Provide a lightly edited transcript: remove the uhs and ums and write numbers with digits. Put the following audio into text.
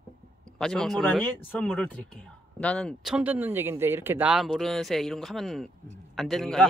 마지막 선물 아닌 선물을 드릴게요. 나는 처음 듣는 얘긴데 이렇게 나 모르는 새 이런 거 하면 안 되는 거 아니야?